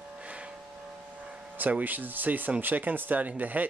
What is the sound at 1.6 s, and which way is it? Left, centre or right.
Speech, right.